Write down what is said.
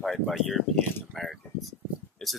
Occupied by European Americans. This